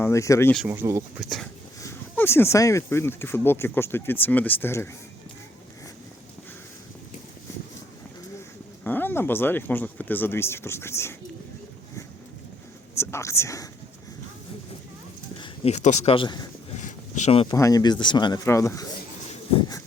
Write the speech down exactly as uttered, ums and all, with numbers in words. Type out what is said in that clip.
На їх і раніше можна було купити. Ну, в Сінсеї, відповідно, такі футболки коштують від сімдесяти гривень. А на базарі їх можна купити за двісті в Трускавці. Це акція. І хто скаже, що ми погані бізнесмени, правда?